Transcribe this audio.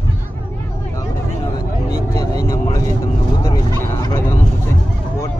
તો આપણે છે ને હવે નીચે જઈને મળીએ તમને, ઉતરવી આપણે જવાનું છે. બોટ.